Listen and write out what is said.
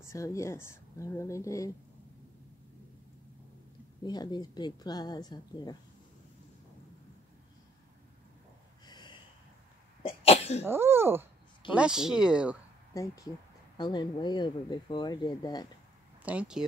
So yes, I really do. We have these big flies up there. Oh, bless you. Thank you. I leaned way over before I did that. Thank you.